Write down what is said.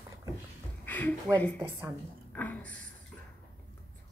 Where is the sun?